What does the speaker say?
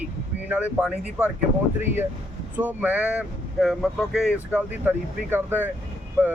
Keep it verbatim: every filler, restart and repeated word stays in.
پین والے پانی دی بھر کے پہنچ رہی ہے۔ سو میں ا، مطلب کہ اس گل دی تعریف وی کردا۔